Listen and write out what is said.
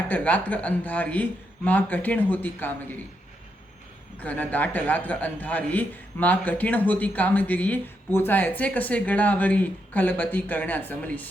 रात्र अंधारी, मा कठीण होती कामगिरी. घनदाट रात्र अंधारी, मा कठीण होती कामगिरी, पोचायचे कसे गडावरी, खलबती करण्या जमली.